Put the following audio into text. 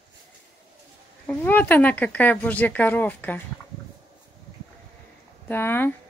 Вот она какая божья коровка. Да.